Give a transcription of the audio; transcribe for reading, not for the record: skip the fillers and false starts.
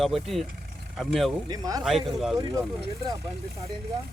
కాబట్టి అమ్మావు, ఆయకం కాదు అన్నాడు.